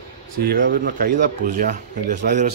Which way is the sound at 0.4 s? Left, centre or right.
Right.